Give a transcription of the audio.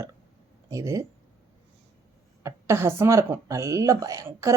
இது அட்டகாசமாக இருக்கும். நல்ல பயங்கர.